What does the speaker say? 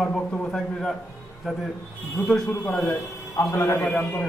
বক্তব্য থাকবে যাতে দ্রুতই শুরু করা যায় আমতলা।